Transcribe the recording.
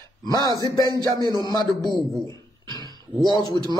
Mazi Benjamin Madubugwu was with.